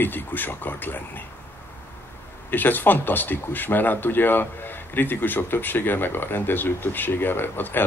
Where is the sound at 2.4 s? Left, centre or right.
Left.